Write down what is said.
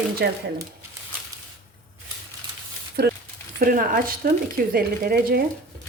İnceltelim. Fırına açtım 250 dereceye.